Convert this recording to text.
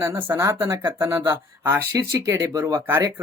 ಸನಾತನ ಕಥನದ ಆ ಶೀರ್ಷಿಕೆಯಡಿ ಬರುವ ಕಾರ್ಯಕ್ರಮ.